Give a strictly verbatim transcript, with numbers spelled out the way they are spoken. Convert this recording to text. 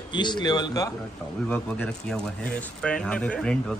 इस लेवल का पूरा टॉवल वर्क वगैरह किया हुआ है। यस, पहनने पे प्रिंट।